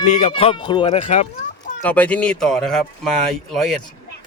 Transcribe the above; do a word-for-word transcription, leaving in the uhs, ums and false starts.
นี่กับครอบครัวนะครับ เราไปที่นี่ต่อนะครับ มาร้อยเอ็ด